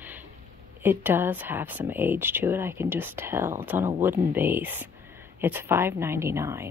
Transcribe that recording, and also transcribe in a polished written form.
It does have some age to it. I can just tell. It's on a wooden base. It's $5.99.